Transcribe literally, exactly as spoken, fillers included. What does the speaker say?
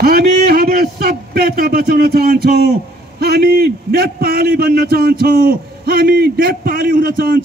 हामी हाम्रो सभ्यता बचाउन चाहन्छौँ, हामी नेपाली बन्न चाहन्छौँ, हामी नेपाली हुन चाहन्छौँ।